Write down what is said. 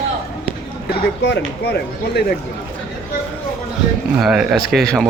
করেন করেন করলেই দেখবেন। আর আজকে সম্ভব।